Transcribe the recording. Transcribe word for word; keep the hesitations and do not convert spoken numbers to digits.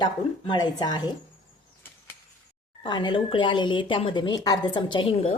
टाकून मळायचं आहे. पाण्याला उकळी आलेली आहे, त्यामध्ये मी अर्धा चमचा हिंग.